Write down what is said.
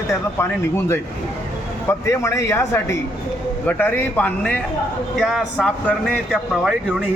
त्यातनं पाणी निघून जाईल. पण ते म्हणे यासाठी गटारी बांधणे, त्या साफ करणे, त्या प्रवाही ठेवणे.